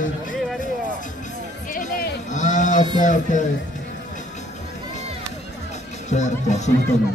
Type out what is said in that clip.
Arriva, arriva. Ah, ok, ok. Certo, assolutamente.